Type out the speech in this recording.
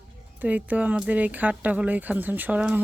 তো এই তো আমাদের এই খাটটা হলো এখান থেকে সরানো।